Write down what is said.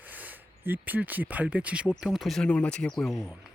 이 필지 875평 토지 설명을 마치겠고요.